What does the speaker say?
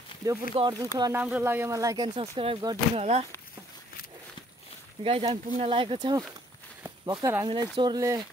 देवपुरको अर्जुन खोला राम्रो लागेमा like and subscribe गरिदिनु होला। गाइज, हामी पुग्न लागेको छौँ। भर्खर हामीलाई चोरले।